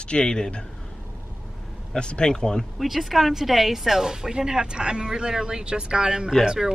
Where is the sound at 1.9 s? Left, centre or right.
Left.